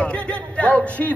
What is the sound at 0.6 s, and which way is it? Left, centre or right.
Speech, left.